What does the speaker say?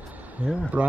Yeah.